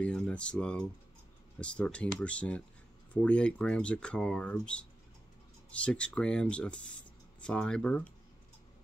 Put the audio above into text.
That's low. That's 13%. 48 grams of carbs, 6 grams of fiber.